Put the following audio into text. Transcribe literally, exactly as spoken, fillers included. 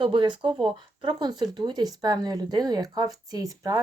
То обов'язково проконсультуйтесь з певною людиною, яка в цій справі.